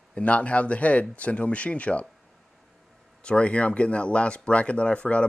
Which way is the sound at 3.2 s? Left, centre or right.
Left.